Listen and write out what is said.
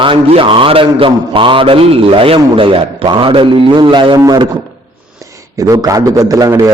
தாங்கி ஆரங்கம் பாடல் லயம் உடையார். பாடலிலும் லயமா இருக்கும், ஏதோ காட்டு கத்துலாம் கிடையாது.